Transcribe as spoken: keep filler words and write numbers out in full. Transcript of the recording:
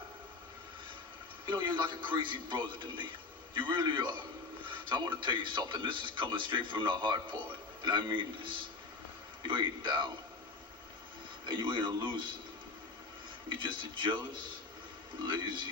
You know, you're like a crazy brother to me. You really are. So I want to tell you something. This is coming straight from the heart, Paulie, and I mean this. You ain't down. And you ain't a loser. You're just a jealous, lazy,